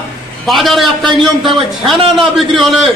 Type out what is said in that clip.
বাজারে একটাই নিয়ম থাকবে, ছানা না বিক্রি হলে।